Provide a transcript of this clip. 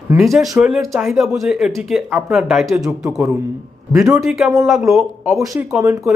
নিজের শরীরের চাহিদা বুঝে এটিকে আপনার ডায়েটে যুক্ত করুন। ভিডিওটি কেমন লাগলো অবশ্যই কমেন্ট করে।